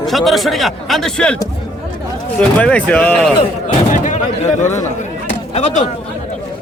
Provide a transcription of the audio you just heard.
1700 টাকা আন্দে সুয়েল। সোহেল ভাই পাইছো? কত?